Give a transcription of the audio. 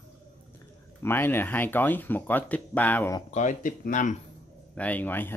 Máy này hai cối, một cối tiếp 3 và một cối tiếp 5. Đây ngoại hình.